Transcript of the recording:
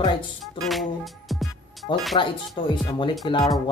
Ultra H2 is a molecular